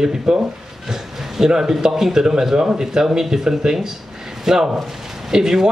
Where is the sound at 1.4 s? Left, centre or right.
Centre.